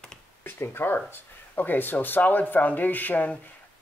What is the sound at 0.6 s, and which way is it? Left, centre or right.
Speech, left.